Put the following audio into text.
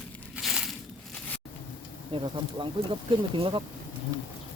นี่แหละครับรังผึ้งครับขึ้นมาถึงแล้วครับ